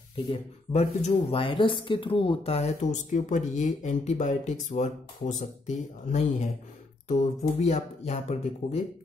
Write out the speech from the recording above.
ठीक है। बट जो वायरस के थ्रू होता है तो उसके ऊपर ये एंटीबायोटिक्स वर्क हो सकती नहीं है, तो वो भी आप यहाँ पर देखोगे।